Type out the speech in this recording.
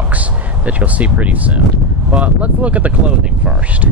that you'll see pretty soon. But let's look at the clothing first.